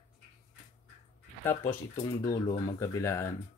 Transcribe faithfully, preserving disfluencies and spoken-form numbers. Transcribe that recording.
Tapos itong dulo magkabilaan.